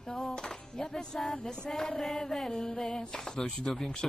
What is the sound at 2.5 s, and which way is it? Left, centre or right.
Music, centre.